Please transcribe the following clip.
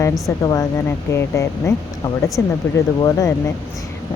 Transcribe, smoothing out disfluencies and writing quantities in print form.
പ്ലാന്റ്സൊക്കെ വാങ്ങാനൊക്കെ ആയിട്ടായിരുന്നേ. അവിടെ ചെന്നപ്പോഴും ഇതുപോലെ തന്നെ.